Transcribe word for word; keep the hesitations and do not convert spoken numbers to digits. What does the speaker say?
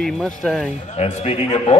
Mustang. And speaking of